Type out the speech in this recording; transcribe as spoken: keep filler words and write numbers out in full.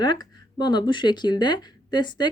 Bana bu şekilde destek